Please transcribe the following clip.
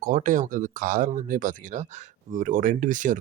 கோட்டை அமைக்கிறதுக்கு காரணமே பார்த்தீங்கன்னா ஒரு ரெண்டு விஷயம்.